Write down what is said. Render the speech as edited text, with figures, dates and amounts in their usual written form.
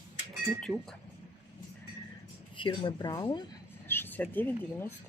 Утюг фирмы Braun 69,90.